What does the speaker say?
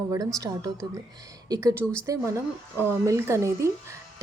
అవ్వడం స్టార్ట్ అవుతుంది. ఇక్కడ చూస్తే మనం మిల్క్ అనేది.